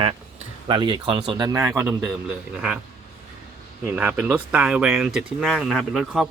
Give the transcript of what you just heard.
รายละเอียดคอนโซลด้านหน้าก็เดิมๆเลยนะฮะ นี่นะฮะเป็นรถสไตล์แวน7ที่นั่งนะฮะเป็นรถครอบ